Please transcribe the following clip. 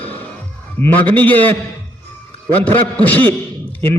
ಮಗನಿಗೆ ಒಂಥರ ಖುಷಿ.